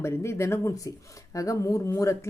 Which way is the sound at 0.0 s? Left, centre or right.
Left.